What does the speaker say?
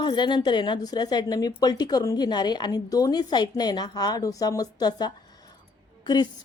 भाजल्यानंतर आहे ना दुसऱ्या साईडनं मी पलटी करून घेणार आहे आणि दोन्ही साईडनं आहे ना हा डोसा मस्त असा क्रिस्पी.